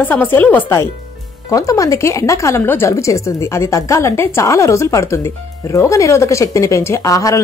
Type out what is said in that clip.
సమస్యలు వస్తాయి. కొంతమందికి ఎండాకాలంలో జలుబు చేస్తుంది. అది తగ్గాలంటే చాలా రోజులు పడుతుంది. రోగ నిరోధక శక్తిని పెంచే ఆహారాలను.